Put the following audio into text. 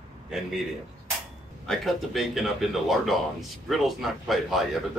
and medium. I cut the bacon up into lardons. Griddle's not quite hot yet, but